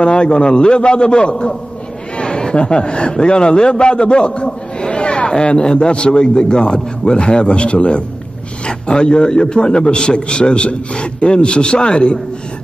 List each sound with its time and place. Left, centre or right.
0.0 s a man's voice: left